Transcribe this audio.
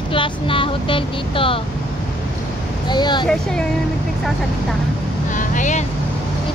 Class na hotel dito. Ayun. Siya yung nagsasalita. Ah, ayan.